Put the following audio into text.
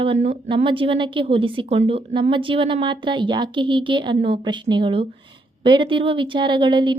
ನಮ್ಮ ಜೀವನಕ್ಕೆ ಹೋಲಿಸಿಕೊಂಡು ನಮ್ಮ ಜೀವನ ಮಾತ್ರ ಯಾಕೆ ಹೀಗೆ ಅನ್ನೋ ಪ್ರಶ್ನೆಗಳು, ಬೇಡದಿರುವ ವಿಚಾರಗಳಲ್ಲಿ.